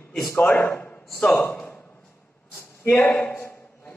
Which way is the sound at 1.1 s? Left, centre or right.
Centre.